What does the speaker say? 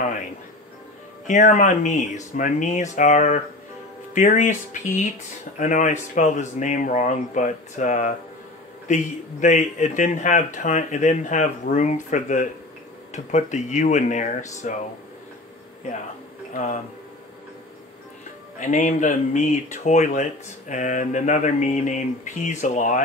Here are my Miis. My Miis are Furious Pete. I know I spelled his name wrong, but it didn't have time. It didn't have room for to put the U in there. So yeah. I named a Mii Toilet and another Mii named Peas-a-Lot.